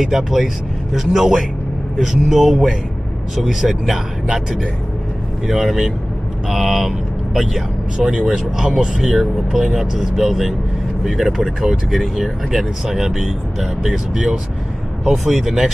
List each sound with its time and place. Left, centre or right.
0.0 s speech: centre
8.0 s speech: right
9.0 s speech: centre
11.6 s speech: centre